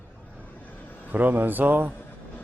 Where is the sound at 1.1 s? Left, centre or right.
Right.